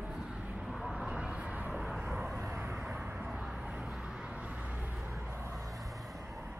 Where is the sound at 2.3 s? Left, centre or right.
Right.